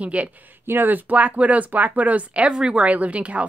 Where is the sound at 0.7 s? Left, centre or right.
Right.